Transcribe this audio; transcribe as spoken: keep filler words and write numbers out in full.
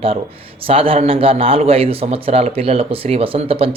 సాధారణంగా నాలుగు ఐదు సంవత్సరాల పిల్లలకు శ్రీ వసంత పంచ.